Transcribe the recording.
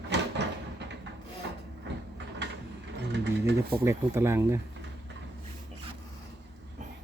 ดีๆ เดี๋ยวจะปอกแหลกลงตารางเด้อ